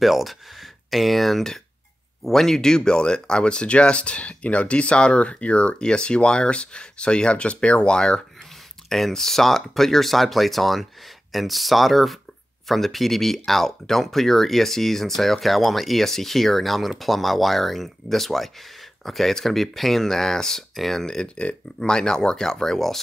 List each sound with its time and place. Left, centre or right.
0.0 s speech: centre
8.8 s speech: centre